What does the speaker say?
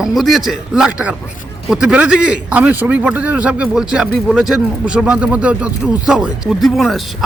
সঙ্গ দিয়েছে? লাখ টাকার প্রশ্ন। করতে পেরেছে কি? আমি শমীক ভট্টাচার্য সাহেবকে বলছি, আপনি বলেছেন মুসলমানদের মধ্যে যথেষ্ট উৎসাহ হয়েছে, উদ্দীপনা এসেছে।